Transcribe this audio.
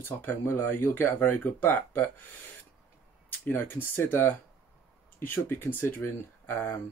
Top end willow, you'll get a very good bat. But you know, you should be considering.